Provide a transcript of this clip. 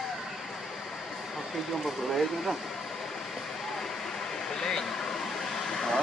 គេយកមកប្រឡែងហ្នឹង ប្រឡែង។